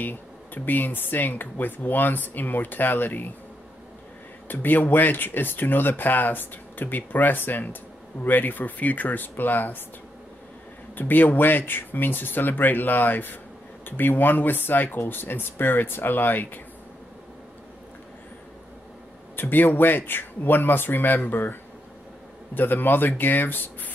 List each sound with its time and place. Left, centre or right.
0.7 s speech: left
4.5 s speech: left
11.0 s speech: left
19.3 s speech: left